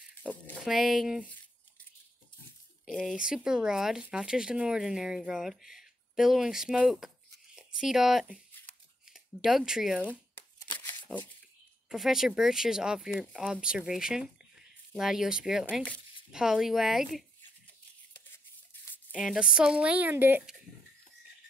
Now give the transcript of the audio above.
Oh, Clang. A Super Rod, not just an ordinary rod. Billowing Smoke, Seedot, Dugtrio, oh, Professor Birch's Observation, Latios Spirit Link, Poliwag, and a Salandit.